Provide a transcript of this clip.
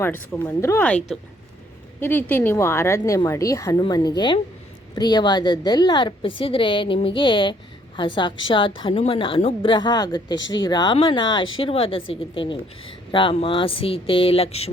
ಮಾಡಿಸ್ಕೊಂಬಂದರೂ ಆಯಿತು. ಈ ರೀತಿ ನೀವು ಆರಾಧನೆ ಮಾಡಿ ಹನುಮನಿಗೆ ಪ್ರಿಯವಾದದ್ದೆಲ್ಲ ಅರ್ಪಿಸಿದರೆ ನಿಮಗೆ ಸಾಕ್ಷಾತ್ ಹನುಮನ ಅನುಗ್ರಹ ಆಗುತ್ತೆ, ಶ್ರೀರಾಮನ ಆಶೀರ್ವಾದ ಸಿಗುತ್ತೆ. ನೀವು ರಾಮ, ಸೀತೆ, ಲಕ್ಷ್ಮಣ.